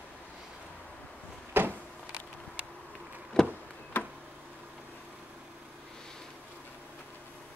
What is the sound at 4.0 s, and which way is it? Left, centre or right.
Tick-tock, left.